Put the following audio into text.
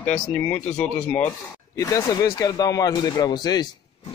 Acontece em muitas outras motos. E dessa vez quero dar uma ajuda aí para vocês.